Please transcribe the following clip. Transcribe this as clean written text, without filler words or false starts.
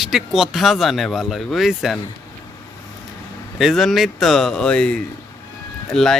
কথা জানে ভালোই, বুঝছেন? এই জন্যই তো ওই।